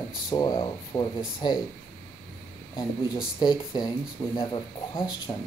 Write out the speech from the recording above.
Soil for this hate. And we just take things, we never question.